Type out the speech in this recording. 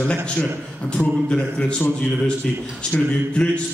A lecturer and programme director at Swansea University. She's going to be a great